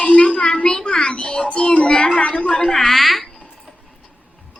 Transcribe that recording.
นะคะ ไม่ผ่านเอเจนต์นะคะ ทุกคนค่ะ